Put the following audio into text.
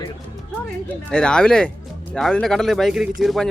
രാവിലെ രാവിലെ എന്നെ കണ്ടല്ലേ ബൈക്കിൽ ചീറിപ്പാഞ്ഞ്.